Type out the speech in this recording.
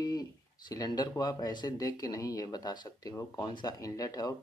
Cylinder को आप ऐसे देख के नहीं ये बता सकते हो कौन सा इनलेट है और।